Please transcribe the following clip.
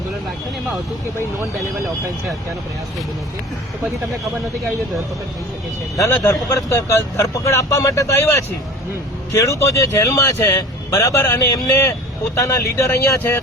આંદોલન રાખ્યું ને એમાં હતું કે ભાઈ non bailable offence છે, હત્યાનો પ્રયાસનો ગુનો છે, તો પછી તમને ખબર નથી કે આવી રીતે ધરપકડ થઈ શકે છે? ના ના, ધરપકડ આપવા માટે તો આવ્યા છીએ. ખેડૂતો જે જેલમાં છે, બરાબર, અને એમને પોતાના લીડર અહીંયા છે.